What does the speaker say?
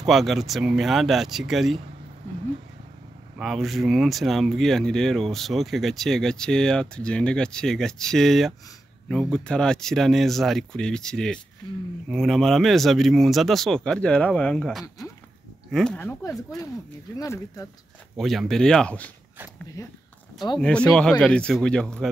Twagarutse mu mihanda ya Kigali. Mabuja uyu munsi nambwiye nti rero usohoke gake gakeya, tugende gake gakeya, nubwo utarakira neza hari kureba ikirere. Umuntu amara amezi 2 mu nzu adasohoka, harya yari abaye angahe? Nta n'ukwezi kurimo, ni ibyumweru 3. Oya, mbere yaho. Mbere ahubwo Nese ni wahagaritse kujya ku kazi?